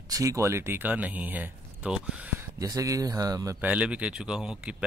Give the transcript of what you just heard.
अच्छी क्वालिटी का नहीं है। तो जैसे कि हाँ, मैं पहले भी कह चुका हूँ कि।